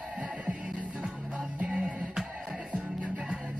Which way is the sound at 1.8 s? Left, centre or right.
Centre.